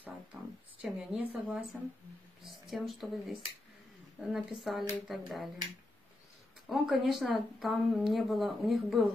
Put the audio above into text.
Там, с чем я не согласен, с тем, что вы здесь написали, и так далее. Он, конечно, там не было, у них был.